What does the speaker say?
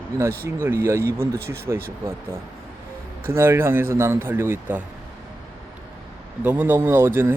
싱글 이하 2분도 칠 수가 있을 것 같다. 그날을 향해서 나는 달리고 있다. 너무너무 어제는.